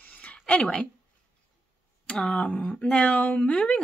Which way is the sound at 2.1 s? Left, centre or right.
Left.